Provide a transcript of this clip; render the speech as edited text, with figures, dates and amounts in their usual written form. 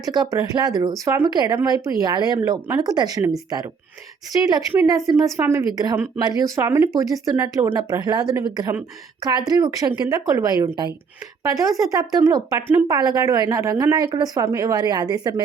ప్రహ్లాదుడు స్వామికి ఎడంవైపు ఈ ఆలయంలో మనకు దర్శనమిస్తారు. శ్రీ లక్ష్మీ నరసింహస్వామి విగ్రహం మరియు స్వామిని పూజిస్తున్నట్లు ఉన్న ప్రహ్లాదుని విగ్రహం ఖాద్రి వృక్షం కింద కొలువై ఉంటాయి. 10వ శతాబ్దంలో పట్నం పాలగాడు అయిన రంగనాయకుల స్వామి వారి ఆదేశం.